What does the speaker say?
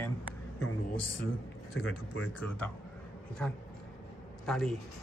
用螺丝，这个就不会割到。你看，大力。